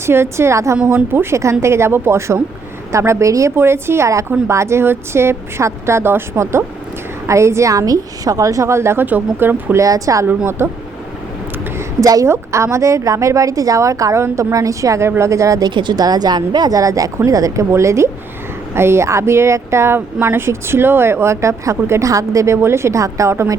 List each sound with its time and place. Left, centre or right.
0.0 s a woman's voice: right
3.5 s a woman's voice: right
9.0 s speech: right
9.7 s a woman's voice: right
10.2 s speech: right
11.8 s a woman's voice: right
15.7 s a woman's voice: right